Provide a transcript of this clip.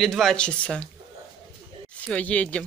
Или 2 часа. Все, едем.